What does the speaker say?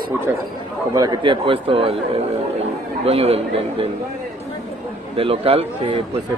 Muchas, como la que tiene puesto el dueño del local, que pues se